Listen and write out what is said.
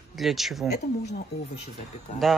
Для чего? Это можно овощи запекать. Да.